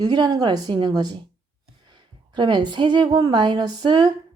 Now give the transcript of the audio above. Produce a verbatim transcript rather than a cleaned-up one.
육이라는 걸 알 수 있는 거지. 그러면 세제곱 마이너스.